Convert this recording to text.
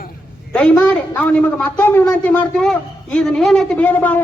ದಯಮಾಡಿ ನಾವು ನಿಮಗೆ ಮತ್ತೊಮ್ಮೆ ವಿನಂತಿ ಮಾಡ್ತೀವಿ, ಇದನ್ನ ಏನೈತಿ ಭೇದ ಭಾವ.